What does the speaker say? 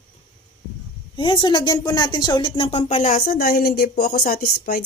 Ayan, so lagyan po natin siya ulit ng pampalasa dahil hindi po ako satisfied.